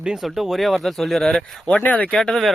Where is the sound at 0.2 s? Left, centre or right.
Centre.